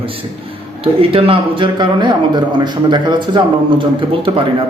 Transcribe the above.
হয়েছে। তো এটা না বোঝার কারণে আমাদের অনেক সময় দেখা যাচ্ছে যে আমরা অন্যজনকে বলতে পারি না।